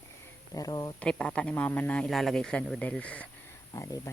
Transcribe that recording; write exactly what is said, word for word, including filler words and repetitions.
Pero trip ata ni mama na ilalagay sa noodles. Ah, diba?